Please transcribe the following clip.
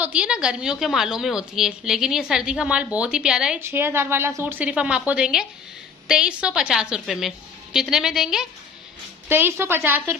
होती है ना, गर्मियों के मालों में होती है, लेकिन ये सर्दी का माल बहुत ही प्यारा है। 6000 वाला सूट सिर्फ हम आपको देंगे 2350 रुपये में। कितने में देंगे? 2350।